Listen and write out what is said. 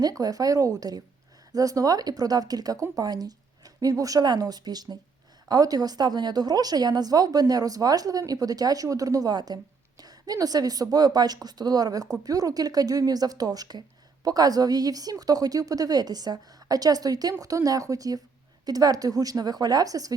Wi-Fi роутерів. Заснував і продав кілька компаній. Він був шалено успішний. А от його ставлення до грошей я назвав би нерозважливим і по-дитячому дурнуватим. Він носив із собою пачку 100-доларових купюр у кілька дюймів завтовшки, показував її всім, хто хотів подивитися, а часто й тим, хто не хотів. Відверто й гучно вихвалявся своїм.